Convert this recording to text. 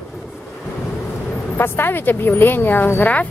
Поставить объявление, график.